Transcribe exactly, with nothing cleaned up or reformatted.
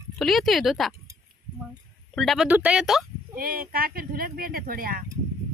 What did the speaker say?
तुला येतोय धुता? मग. तुला डबा धुता येतो? ए काकेल धुल्याक भेंड्या थोड्या.